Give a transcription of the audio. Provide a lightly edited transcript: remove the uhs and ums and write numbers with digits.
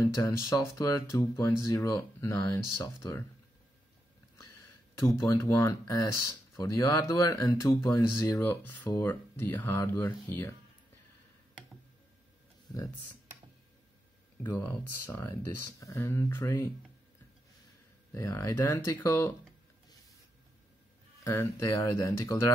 2.10 software, 2.09 software, 2.1S for the hardware and 2.0 for the hardware here. Let's go outside this entry. They are identical and they are identical. There